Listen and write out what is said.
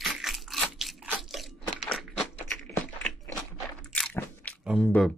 안 돼.